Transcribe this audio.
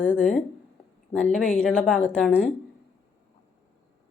ഇത് നല്ല വെയിലുള്ള ഭാഗത്താണ്.